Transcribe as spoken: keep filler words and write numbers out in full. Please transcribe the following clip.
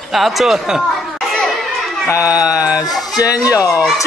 拿错了。啊，先有。